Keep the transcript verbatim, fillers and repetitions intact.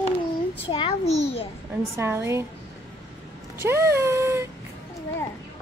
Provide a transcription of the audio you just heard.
Me, Sally. I'm Sally. Jack! Where?